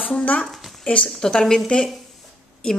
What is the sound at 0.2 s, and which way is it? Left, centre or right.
Speech, left.